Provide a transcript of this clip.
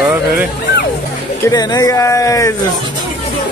फेरि के होइन गाइज।